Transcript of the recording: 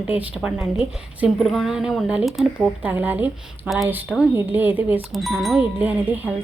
ఇష్టపడండి. సింపుల్గానే ఉండాలి కానీ పోపు తగలాలి, అలా ఇష్టం. ఇడ్లీ అయితే వేసుకుంటున్నాను. ఇడ్లీ అనేది హెల్త్.